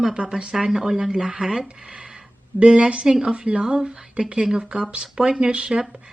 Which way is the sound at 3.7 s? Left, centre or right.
Centre.